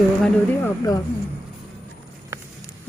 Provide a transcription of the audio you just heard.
มาดูที่ออกดอก